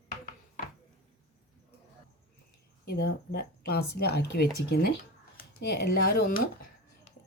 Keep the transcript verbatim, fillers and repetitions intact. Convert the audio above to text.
ഇത് ഇവിടെ ക്ലാസ്സിലാക്കി വെച്ചിരിക്കുന്നത്. എല്ലാവരും ഒന്ന്.